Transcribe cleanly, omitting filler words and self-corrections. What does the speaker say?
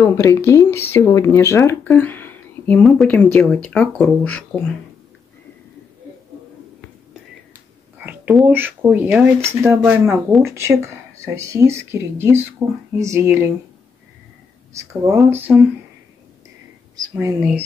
Добрый день! Сегодня жарко, и мы будем делать окрошку. Картошку, яйца добавим, огурчик, сосиски, редиску и зелень с квасом, с майонезом.